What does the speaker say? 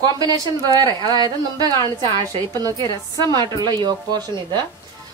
Combination വേറെ, അതായത് മുമ്പേ കാണിച്ച ആഷ ഇപ്പൊ നോക്കിയ രസമായിട്ടുള്ള യോക്ക് പോർഷൻ ഇത്.